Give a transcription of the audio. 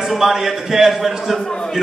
Somebody at the cash register.